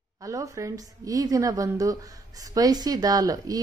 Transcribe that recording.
Hello friends, ಈ ದಿನ ಬಂದು ಸ್ಪೈಸಿ ದಾಲ್. ಈ